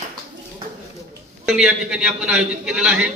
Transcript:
या ठिकाणी आपण आयोजित केलेला आहे.